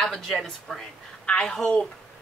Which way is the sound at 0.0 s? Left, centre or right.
Centre.